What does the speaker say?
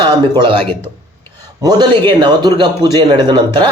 ಹಮ್ಮಿಕೊಳ್ಳಲಾಗಿತ್ತು. ಮೊದಲಿಗೆ ನವದುರ್ಗಾ ಪೂಜೆ ನಡೆದ ನಂತರ.